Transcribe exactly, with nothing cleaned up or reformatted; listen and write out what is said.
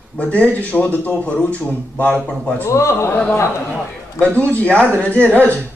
બધે જ શોધતો ફરું છું બાળપણ પાછું. બધું જ યાદ રજે રજ.